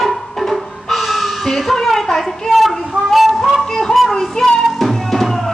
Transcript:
最主要的代志叫雷好，好记好雷声。